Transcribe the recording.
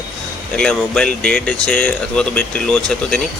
એટલે mobile dead છે અથવા તો બેટરી લો છે તો તેની.